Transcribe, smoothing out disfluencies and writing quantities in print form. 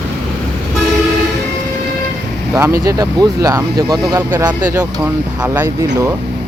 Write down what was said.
তো আমি যেটা বুঝলাম যে গতকালকে রাতে যখন ঢালাই দিল,